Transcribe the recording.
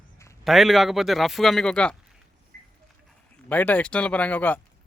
టైర్లు కాకపోతే రఫ్గా మీకు ఒక బయట ఎక్స్టర్నల్ పరంగా ఒక